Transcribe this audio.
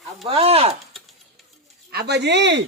আব্বা, আব্বাজি।